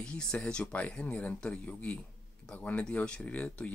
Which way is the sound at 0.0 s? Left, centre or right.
Centre.